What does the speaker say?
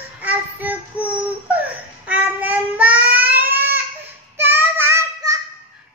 Asuku.